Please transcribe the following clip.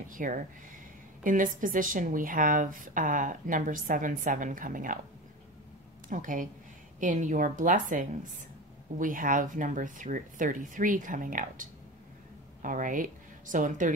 Here. In this position, we have number 7, 7 coming out. Okay. In your blessings, we have number 33 coming out. All right. So in